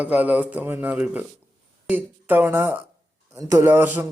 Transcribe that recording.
കാലാവസ്ഥ മുന്നറിയിപ്പ്. ഈ തവണ തുലാവർഷം.